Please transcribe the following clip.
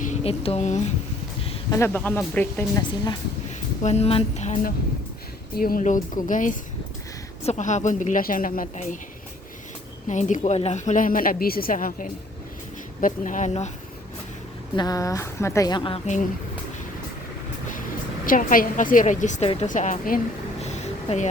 Itong, ala, baka mag-break time na sila. One month, ano, yung load ko, guys. So kahapon bigla siyang namatay. Na hindi ko alam. Wala naman abiso sa akin. Ba't na ano, na matay ang aking. Tsaka kaya kasi register to sa akin. Kaya.